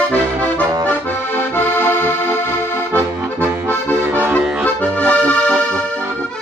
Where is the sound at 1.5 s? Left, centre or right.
Left.